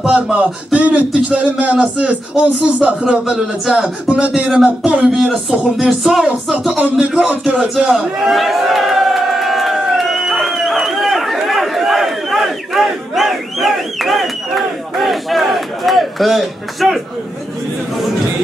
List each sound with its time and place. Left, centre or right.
0.1 s music: centre
0.7 s speech: right
7.0 s a sound: centre